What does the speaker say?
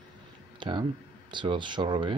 تمام، تسيب الشرب.